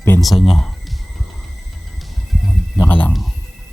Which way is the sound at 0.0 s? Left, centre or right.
Centre.